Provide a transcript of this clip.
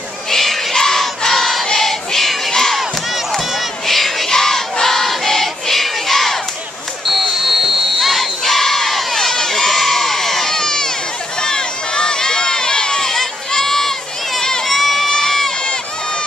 Here we go, Comets! Here we go! Here we go, Comets! Here we go! Let's go!